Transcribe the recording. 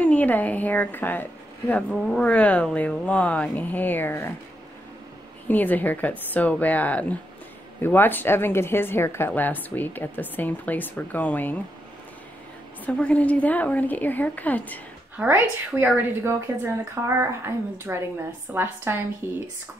You need a haircut. You have really long hair. He needs a haircut so bad. We watched Evan get his haircut last week at the same place we're going. So we're gonna do that. We're gonna get your haircut. All right, we are ready to go. Kids are in the car. I'm dreading this. Last time he